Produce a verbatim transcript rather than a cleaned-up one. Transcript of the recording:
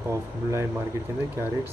Offline market के अंदर क्या रेट।